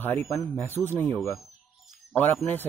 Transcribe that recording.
भारीपन महसूस नहीं होगा और अपने।